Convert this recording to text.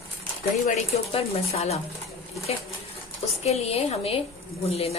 दही बड़े के ऊपर मसाला, ठीक है, उसके लिए हमें भून लेना।